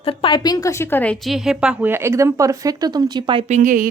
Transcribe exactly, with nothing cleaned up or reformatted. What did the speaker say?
तर पायपिंग कशी करायची हे पाहूया. एकदम परफेक्ट तुमची पायपिंग येईल.